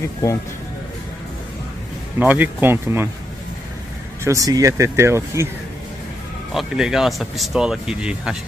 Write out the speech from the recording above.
Conto. 9 conto, mano. Deixa eu seguir a Tetel aqui. Ó que legal essa pistola aqui de... Acho que